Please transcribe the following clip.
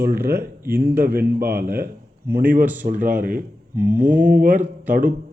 சொல்கிற இந்த வெண்பால முனிவர் சொல்கிறாரு, மூவர்.